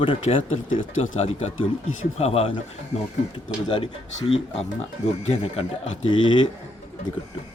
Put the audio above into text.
ഇവിടെ ക്ഷേത്രത്തിലെത്താൻ സാധിക്കാത്തവർ ഈ സിംഹവാഹനം നോക്കിയിട്ട് തൊഴുതാൽ ശ്രീ അമ്മ ദുർഗേനെ കണ്ട് അതേ ഇത് കിട്ടും.